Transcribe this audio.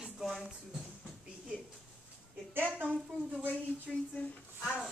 He's going to be hit. If that don't prove the way he treats him, I don't.